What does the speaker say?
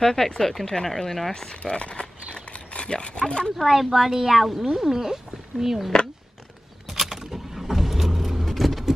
Perfect, so it can turn out really nice, but yeah. I can play body out me.